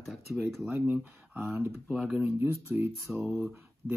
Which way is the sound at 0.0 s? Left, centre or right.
Centre.